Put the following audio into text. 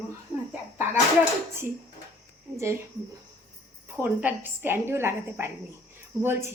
তাড়াহুড়া করছি যে ফোনটা স্ট্যান্ডেও লাগাতে পারিনি। বলছি।